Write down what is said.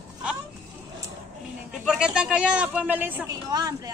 ¿Y por qué tan callada, pues, Melissa? Es que yo hambre.